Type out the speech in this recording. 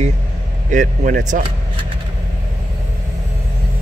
It when it's up.